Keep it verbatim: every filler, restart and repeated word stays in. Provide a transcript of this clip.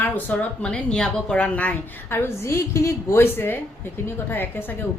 ওচৰত মানে নিয়াব পৰা নাই। আৰু যিখিনি গৈছে, সেইখিনি কথা একে চাগে।